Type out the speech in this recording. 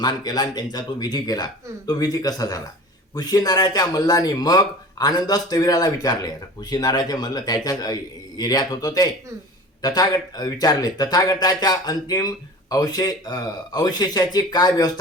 केला आणि त्यांचा तो विधी केला. तो विधी कसा झाला? कुशीनाराच्या मल्लांनी मग आनंद स्थविराला विचारले. आता कुशीनाराचे मल्ल त्याच्या एरियात होतो ते. तथागत विचारले, तथागताच्या अंतिम अवशेषाची काय व्यवस्था?